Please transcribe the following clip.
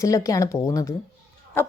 ൊക്കെയാണ് പോകുന്നത്.